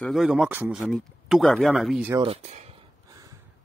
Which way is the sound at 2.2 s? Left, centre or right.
Right.